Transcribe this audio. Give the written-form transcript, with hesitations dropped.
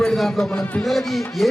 దాంట్లో మన పిల్లలకి ఏ